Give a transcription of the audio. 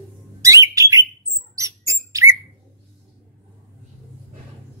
(no speech)